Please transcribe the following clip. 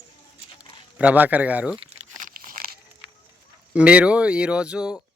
ప్రభాకర్ గారు, మీరు ఈరోజు